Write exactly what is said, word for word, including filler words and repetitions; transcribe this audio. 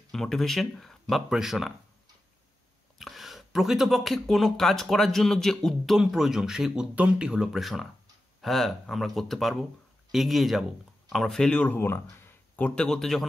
Motivation বা প্রেরণা। প্রকৃতপক্ষে কোনো কাজ করার জন্য যে উদ্যম প্রয়োজন, সেই উদ্যমটি হলো প্রেরণা। হ্যাঁ, আমরা করতে পারবো, এগিয়ে যাব, আমরা ফেলিওর হব না। করতে করতে যখন।